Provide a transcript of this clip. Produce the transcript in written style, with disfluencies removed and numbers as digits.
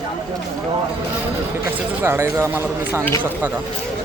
हे कशाचं झाड आहे जरा मला तुम्ही सांगू शकता का?